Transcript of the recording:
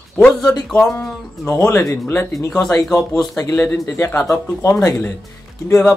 Post যদি কম নহ'লহেঁতেন, বোলে 300-400 পষ্ট থাকিলেহেঁতেন, তেতিয়া কাট অফটো কম থাকিলে। কিন্তু এইবাৰ।